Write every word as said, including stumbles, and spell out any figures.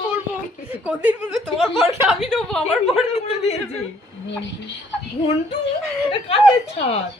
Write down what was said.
কোনদিন বলবে তোমার বরকে আমি নেবো, আমার বরকে করে দিয়েছে। ঘন্টু, এটা কাদের ছাদ?